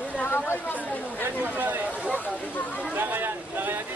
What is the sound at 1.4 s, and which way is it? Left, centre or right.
Speech, right.